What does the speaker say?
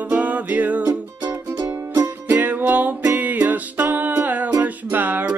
Of you. It won't be a stylish marriage.